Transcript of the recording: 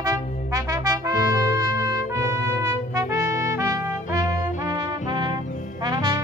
(no speech)